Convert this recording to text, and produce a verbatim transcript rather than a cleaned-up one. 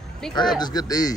Because Hurry up, just get these.